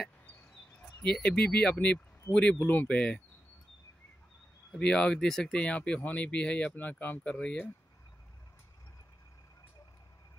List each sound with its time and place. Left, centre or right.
1.0 s speech: centre
4.7 s speech: centre
7.2 s speech: centre